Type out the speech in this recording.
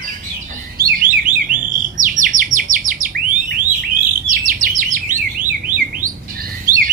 (no speech)